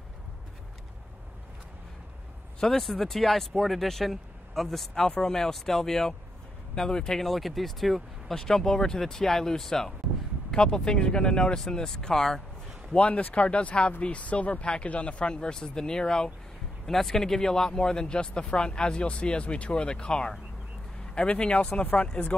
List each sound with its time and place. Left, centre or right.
2.6 s speech: centre
12.9 s speech: left